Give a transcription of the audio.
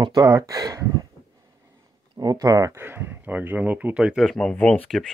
O tak. O tak. Także no tutaj też mam wąskie